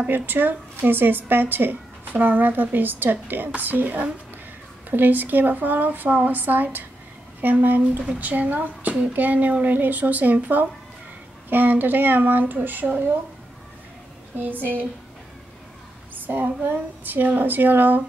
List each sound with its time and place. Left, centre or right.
0.1 s a woman's voice: right
14.3 s speech: right
16.3 s a woman's voice: right